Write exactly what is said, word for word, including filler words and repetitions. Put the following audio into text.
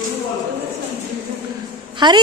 Hari.